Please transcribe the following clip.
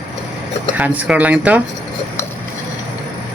Hand screw lang ito.